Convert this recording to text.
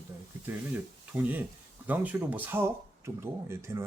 그때는 이제 돈이 그 당시로 뭐 4억 정도 되는.